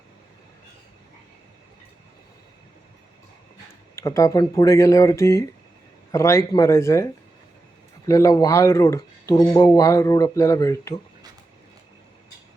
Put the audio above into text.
आता आपण पुढे गेल्यावरती राईट मारायचं आहे. आपल्याला वहाळ रोड, तुरंबव वहाळ रोड आपल्याला भेटतो.